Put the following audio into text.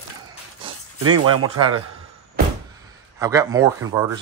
But anyway, I'm gonna try to, I've got more converters.